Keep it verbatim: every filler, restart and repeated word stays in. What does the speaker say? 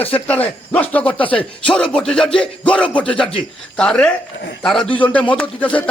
সেক্টরে নষ্ট করতেছে সৌরভ ভট্টাচার্য, গৌরব ভট্টাচার্য। তারে তারা দুজনটা মদত দিতেছে।